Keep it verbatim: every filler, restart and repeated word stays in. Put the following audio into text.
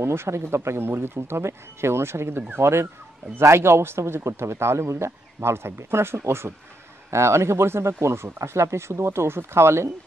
অনুসারে কিন্তু আপনাকে মুরগি তুলতে হবে, সেই অনুসারে কিন্তু ঘরের জায়গা অবস্থা বুঝে করতে হবে, তাহলে মুরগিটা ভালো থাকবে। এখন আসুন ওষুধ। অনেকে বলেছেন ভাই কোন ওষুধ, আসলে আপনি শুধুমাত্র ওষুধ খাওয়ালেন।